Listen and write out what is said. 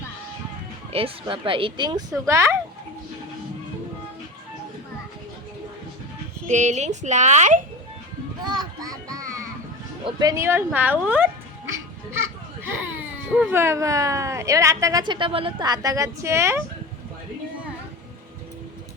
Yes papa, eating sugar, telling lie, open your mouth. ও বাবা, এবার আতা গাছেটা বলো তো, আতা গাছে।